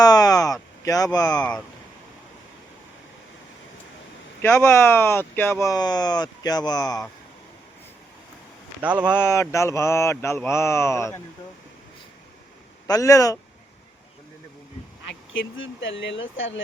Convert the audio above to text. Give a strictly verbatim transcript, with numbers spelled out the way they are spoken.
क्या बात, क्या बात, क्या बात, क्या बात! डाल भात, डाल भात, डाल भात. तळलेलं. अख्खीन तळलेलं.